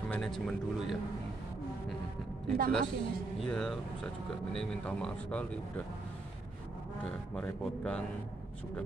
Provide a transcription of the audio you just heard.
Manajemen dulu ya. Yang jelas, Minta maaf ya, Mas. Iya, saya juga ini minta maaf sekali, udah merepotkan, sudah.